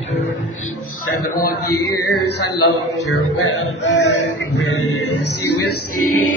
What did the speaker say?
7 long years I loved her well. Whiskey, whiskey.